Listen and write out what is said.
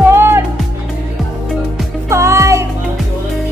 4, 5.